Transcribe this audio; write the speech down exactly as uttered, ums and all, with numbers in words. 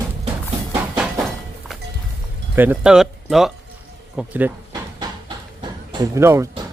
เป็นเติร์ดเนาะ กบขี้เด็ก เห็นพี่น้อง